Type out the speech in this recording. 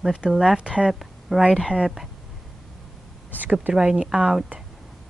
Lift the left hip, right hip, scoop the right knee out.